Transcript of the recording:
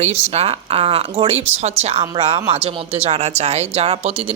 গরিবস না, গরিবস হচ্ছে আমরা মাঝে মধ্যে যারা যাই, যারা প্রতিদিন।